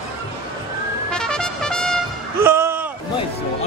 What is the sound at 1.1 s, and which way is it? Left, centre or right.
Trumpet, centre.